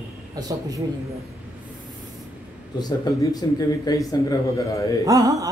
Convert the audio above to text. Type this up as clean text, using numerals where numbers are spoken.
ऐसा कुछ भी नहीं हुआ। तो सर, कुलदीप सिंह के भी कई संग्रह वगैरह आए? हाँ।